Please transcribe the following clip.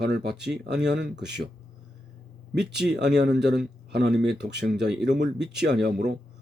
받지 아니하는 것이요, 믿지 아니하는 자는 하나님의 독생자의 이름을 믿지 아니하므로.